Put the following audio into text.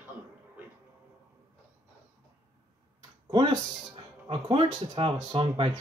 According to the title of a song by